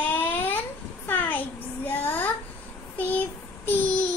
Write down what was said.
5 15.